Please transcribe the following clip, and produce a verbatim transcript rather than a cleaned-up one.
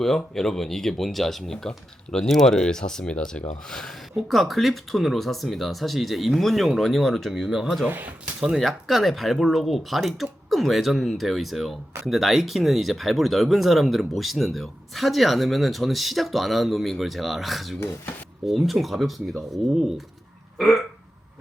고요. 여러분, 이게 뭔지 아십니까? 러닝화를 샀습니다. 제가 호카 클리프톤으로 샀습니다. 사실 이제 입문용 러닝화로 좀 유명하죠. 저는 약간의 발볼러고 발이 조금 외전되어 있어요. 근데 나이키는 이제 발볼이 넓은 사람들은 못 신는데요. 사지 않으면은 저는 시작도 안 하는 놈인 걸 제가 알아가지고. 오, 엄청 가볍습니다. 오.